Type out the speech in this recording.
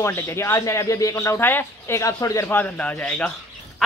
अंडे दे रही है। आज मैंने अभी अभी एक अंडा उठाया, एक अब थोड़ी देर बाद अंडा आ जाएगा।